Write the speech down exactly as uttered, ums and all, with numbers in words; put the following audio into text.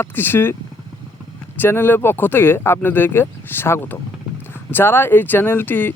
কৃষি চ্যানেলের পক্ষ থেকে আপনাদেরকে স্বাগত। যারা এই চ্যানেলটি।